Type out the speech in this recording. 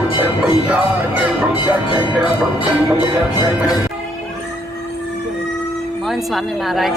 Mahant Swami Maharaj.